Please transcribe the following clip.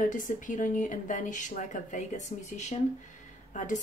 Disappeared on you and vanished like a Vegas musician.